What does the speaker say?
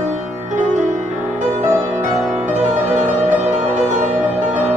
(no speech)